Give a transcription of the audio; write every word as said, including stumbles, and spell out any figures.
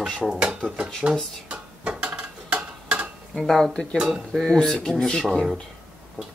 Что вот эта часть. Да, вот эти вот э, усики, усики мешают.